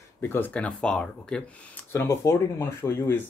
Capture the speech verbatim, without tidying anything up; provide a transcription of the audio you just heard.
because kind of far. Okay, so number fourteen I'm gonna show you is.